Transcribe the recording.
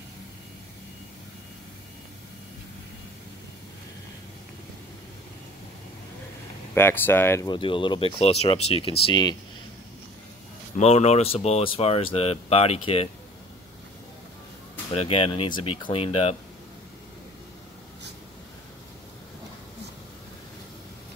Backside, we'll do a little bit closer up so you can see. More noticeable as far as the body kit. But again, it needs to be cleaned up.